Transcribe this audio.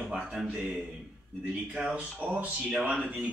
Bastante delicados, o si la banda tiene